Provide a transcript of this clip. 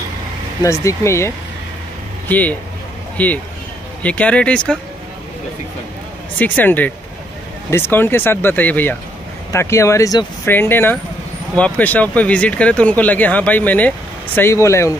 नज़दीक में ये क्या रेट है इसका? 600। डिस्काउंट के साथ बताइए भैया, ताकि हमारे जो फ्रेंड है ना वो आपके शॉप पे विजिट करे तो उनको लगे हाँ भाई मैंने सही बोला है उनको।